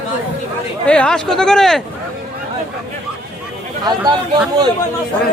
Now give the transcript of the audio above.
এই হাঁস কত করে?